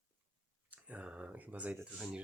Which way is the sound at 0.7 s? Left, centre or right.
Right.